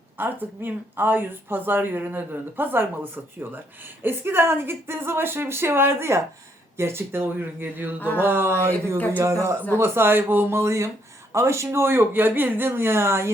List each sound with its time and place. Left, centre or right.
0.2 s a woman's voice: right
7.3 s speech: right
7.9 s a sound: left
8.2 s speech: right
9.2 s speech: right
9.7 s speech: right